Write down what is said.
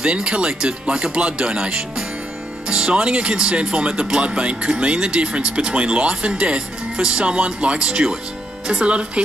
Then collected like a blood donation. Signing a consent form at the blood bank could mean the difference between life and death for someone like Stuart. There's a lot of people.